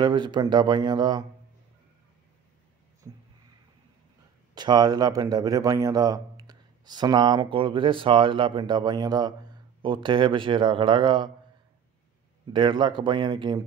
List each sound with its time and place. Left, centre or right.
0.0 s a man's voice: centre
4.6 s a man's voice: centre
12.5 s a man's voice: centre